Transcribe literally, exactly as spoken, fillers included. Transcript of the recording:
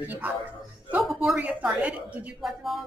P PACs. So before we get started, did you collect it all?